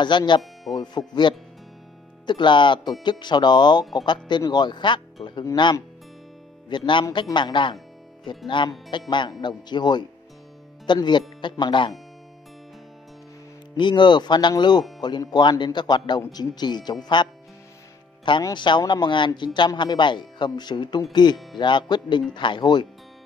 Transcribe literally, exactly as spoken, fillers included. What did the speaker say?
Gia nhập Hội Phục Việt, tức là tổ chức sau đó có các tên gọi khác là Hưng Nam, Việt Nam Cách mạng Đảng, Việt Nam Cách mạng Đồng chí Hội, Tân Việt Cách mạng Đảng. Nghi ngờ Phan Đăng Lưu có liên quan đến các hoạt động chính trị chống Pháp. Tháng sáu năm một nghìn chín trăm hai mươi bảy, Khâm sứ Trung Kỳ ra quyết định thải hồi.